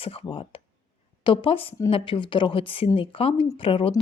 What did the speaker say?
Вт. Топаз – напівдорогоцінний камінь природного.